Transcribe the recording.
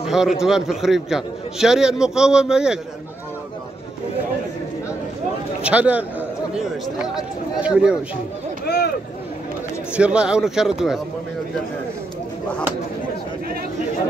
رضوان في خريبكة، شارع المقاومة ياك؟ شحال؟ 28. سير الله يعاونك يا رضوان.